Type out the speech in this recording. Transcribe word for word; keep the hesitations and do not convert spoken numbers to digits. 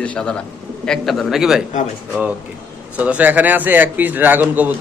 সাদাটা একটা দামে নাকি ভাই? হ্যাঁ ভাই। ওকে, সো দর্শক এখানে আছে এক পিস ড্রাগন কবুতর।